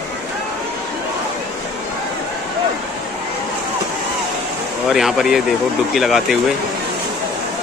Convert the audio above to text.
और यहाँ पर ये देखो डुबकी लगाते हुए।